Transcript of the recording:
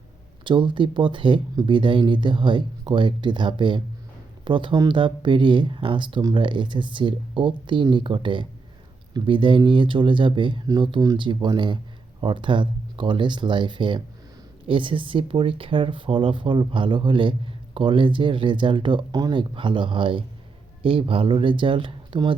চলতি পথে বিদায় নিতে হয় কয়েকটি ধাপে। প্রথম ধাপ পেরিয়ে আজ তোমরা এসএসসির অতি নিকটে বিদায় নিয়ে চলে যাবে নতুন জীবনে, অর্থাৎ কলেজ লাইফে। এসএসসি পরীক্ষার ফলাফল ভালো হলে কলেজের রেজাল্টও অনেক ভালো হয়। এই ভালো রেজাল্ট তোমাদের।